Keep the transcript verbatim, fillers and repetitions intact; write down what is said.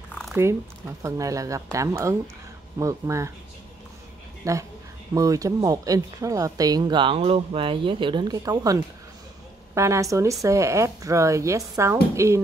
Phím và phần này là gặp cảm ứng mượt mà. Đây, mười chấm một inch, rất là tiện gọn luôn. Và giới thiệu đến cái cấu hình Panasonic xê ép rờ dét sáu i.